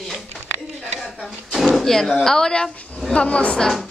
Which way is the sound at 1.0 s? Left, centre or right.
Centre.